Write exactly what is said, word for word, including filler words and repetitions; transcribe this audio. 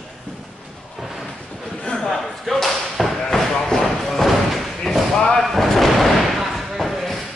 Let's go. That's wrong one. Need the pod. Pass it right away.